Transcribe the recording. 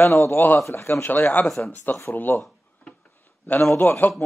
وضعها في الأحكام الشرعية عبثا، استغفر الله، لأن موضوع الحكم.